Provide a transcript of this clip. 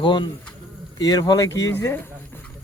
এখন এর ফলে কি হয়েছে?